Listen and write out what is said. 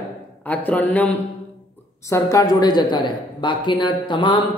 આ ત્રણને સરકાર જોડે જતા રહ્યા. બાકીના તમામ.